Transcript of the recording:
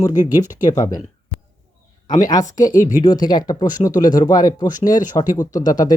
মুরগির গিফট কে পাবেন? আমি আজকে এই ভিডিও থেকে একটা প্রশ্ন তুলে ধরবো, আর এই প্রশ্নের সঠিক উত্তরদাতাদের।